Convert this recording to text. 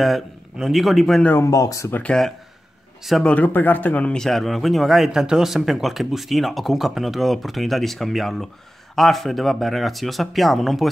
Non dico di prendere un box perché sarebbero troppe carte che non mi servono, quindi magari tenterò sempre in qualche bustina o comunque appena trovo l'opportunità di scambiarlo. Alfred, vabbè ragazzi, lo sappiamo, non può.